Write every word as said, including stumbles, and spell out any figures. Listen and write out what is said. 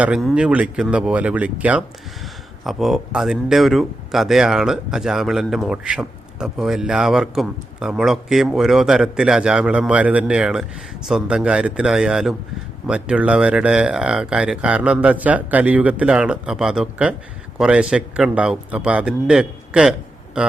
അറിഞ്ഞ് വിളിക്കുന്ന പോലെ വിളിക്കാം. അപ്പോൾ അതിന്റെ ഒരു കഥയാണ് അജാമിളന്റെ മോക്ഷം. അപ്പോൾ എല്ലാവർക്കും, നമ്മളൊക്കെയും ഓരോ തരത്തിൽ അജാമിളന്മാർ തന്നെയാണ്. സ്വന്തം കാര്യത്തിനായാലും മറ്റുള്ളവരുടെ കാര്യം. കാരണം എന്താ വെച്ചാൽ കലിയുഗത്തിലാണ്. അപ്പോൾ അതൊക്കെ കുറേശ്ശൊക്കെ ഉണ്ടാവും. അപ്പോൾ അതിന്റെയൊക്കെ.